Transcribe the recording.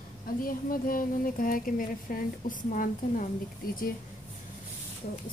अली अहमद है, उन्होंने कहा है कि मेरे फ्रेंड उस्मान का नाम लिख दीजिए। तो।